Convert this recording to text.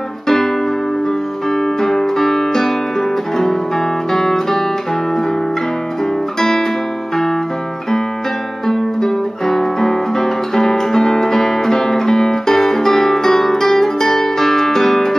(no speech)